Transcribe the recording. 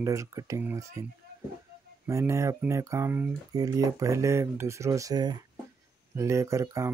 Cutting machine. मैंने अपने काम के लिए पहले दूसरों से लेकर काम।